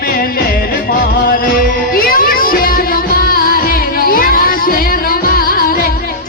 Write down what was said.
લેર મારે. શેર મારે, રોણા શેર મારે.